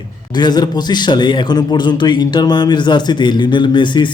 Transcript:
2025 সালে এখনো পর্যন্ত ইন্টার মায়ামির জার্সিতে লিওনেল মেসি।